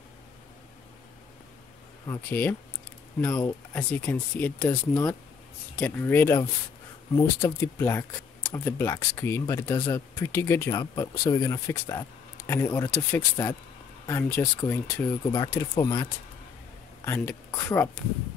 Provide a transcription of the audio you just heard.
Okay, now as you can see, it does not get rid of most of the black screen, but it does a pretty good job. But so we're gonna fix that, and in order to fix that, I'm just going to go back to the format and crop.